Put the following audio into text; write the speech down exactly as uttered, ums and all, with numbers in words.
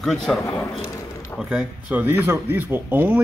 Good set of plugs. Okay, so these are these will only